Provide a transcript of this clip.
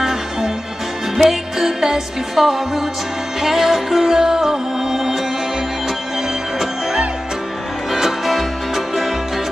Home. Make the best before roots have grown.